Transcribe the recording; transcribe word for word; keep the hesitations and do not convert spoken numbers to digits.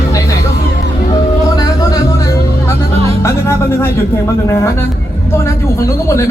ไหนๆก็ โทษนะโทษนะโทษนะแป๊บนะแป๊บนะ แป๊บนึงนะแป๊บนึงให้หยุดเพลงแป๊บนึงนะฮะ แป๊บนะโทษนะอยู่ฝั่งนู้นก็หมดเลย